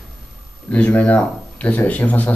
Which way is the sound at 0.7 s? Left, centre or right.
Centre.